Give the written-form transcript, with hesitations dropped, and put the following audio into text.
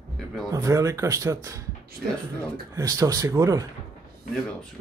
Je bilo to. Velika šteta. Jeste, velika. Jeste osigurali? Nije bilo osigurano.